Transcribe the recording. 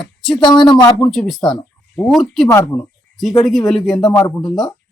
ఖచ్చితమైన మార్పును చూపిస్తాను, పూర్తి మార్పును. చీకటికి వెలుగు ఎంత మార్పు ఉంటుందో.